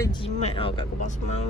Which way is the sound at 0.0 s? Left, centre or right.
Centre.